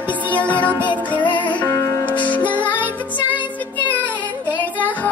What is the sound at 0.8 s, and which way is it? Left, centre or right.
Music, left.